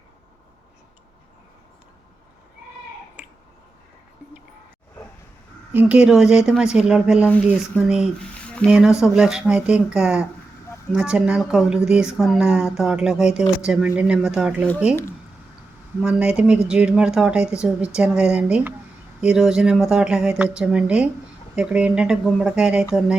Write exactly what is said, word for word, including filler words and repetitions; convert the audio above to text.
ఇంక ఈ రోజైతే మా చెల్లెళ్ళ పిల్లల్ని తీసుకుని నేను సుబ్బలక్ష్మి అయితే ఇంకా మా చిన్నాళ్ళు కౌలుకు తీసుకున్న తోటలోకి అయితే వచ్చామండి, నిమ్మ తోటలోకి. మొన్న అయితే మీకు జీడిమడి తోట అయితే చూపించాను కదండి, ఈరోజు నిమ్మ తోటలోకి అయితే వచ్చామండి. ఇక్కడ ఏంటంటే గుమ్మడికాయలు అయితే ఉన్నాయి.